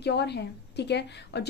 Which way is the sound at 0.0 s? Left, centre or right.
Left.